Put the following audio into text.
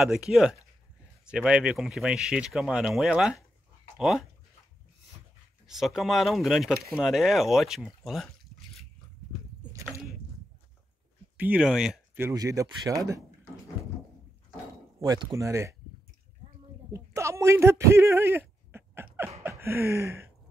Aqui, ó. Você vai ver como que vai encher de camarão. Olha lá. Ó. Só camarão grande pra tucunaré é ótimo. Olha lá. Piranha. Pelo jeito da puxada. Ué, tucunaré. O tamanho da piranha.